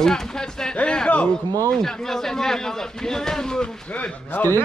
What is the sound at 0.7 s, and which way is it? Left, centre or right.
Speech, left.